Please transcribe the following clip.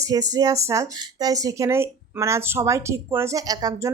শেষ রিহার্সাল, তাই সেখানে মানে আজ সবাই ঠিক করেছে এক একজন।